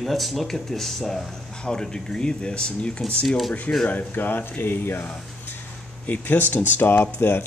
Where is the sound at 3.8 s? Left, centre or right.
Left.